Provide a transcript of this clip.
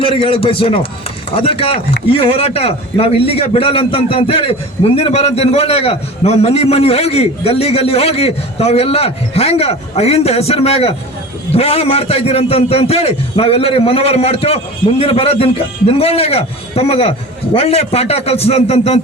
ಎಲ್ಲರಿಗೆ ಹೇಳಕ್ ಬಯಸುವೆ ನಾವು. ಅದಕ್ಕೆ ಈ ಹೋರಾಟ ನಾವು ಇಲ್ಲಿಗೆ ಬಿಡಲ್ಲ ಅಂತಂತೇಳಿ ಮುಂದಿನ ಬರೋ ದಿನಗಳಾಗ ನಾವು ಮನಿ ಮನಿ ಹೋಗಿ, ಗಲ್ಲಿ ಗಲ್ಲಿ ಹೋಗಿ, ತಾವೆಲ್ಲ ಹೆಂಗ ಅಹಿಂದ ಹೆಸರು ಮ್ಯಾಗ ದ್ರೋಹ ಮಾಡ್ತಾ ಇದ್ದೀರಂತಂತೇಳಿ ನಾವೆಲ್ಲರಿಗೆ ಮನವರ್ ಮಾಡ್ತೇವೆ. ಮುಂದಿನ ಬರೋ ದಿನಗಳಾಗ ತಮಗ ಒಳ್ಳೆ ಪಾಠ ಕಲ್ಸದಂತಂತ.